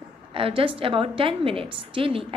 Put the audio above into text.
Just about 10 minutes daily.